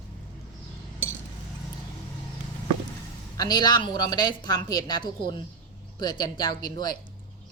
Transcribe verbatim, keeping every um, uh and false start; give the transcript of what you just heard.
อันนี้ลาบหมูเราไม่ได้ทำเผ็ดนะทุกคนเผื่อจันเจ้ากินด้วย